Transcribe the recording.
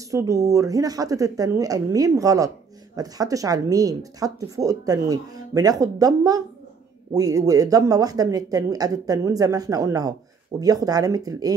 الصدور. هنا حاطط التنوين، الميم غلط، ما تتحطش على الميم، تتحط فوق التنوين. بناخد ضمه وضمه واحدة من التنوين، ادي التنوين زي ما إحنا قلنا اهو، وبياخد علامة الايه؟